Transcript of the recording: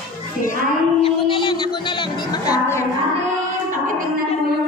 Si Aimee. Ako na lang, di Sa akin, pakitingnan mo yung